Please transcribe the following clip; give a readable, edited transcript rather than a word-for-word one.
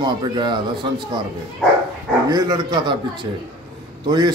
वहाँ पे गया था संस्कार पे, तो ये लड़का था पीछे, तो ये।